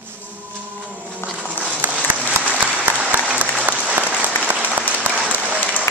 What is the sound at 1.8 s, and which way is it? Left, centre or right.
Applause, right.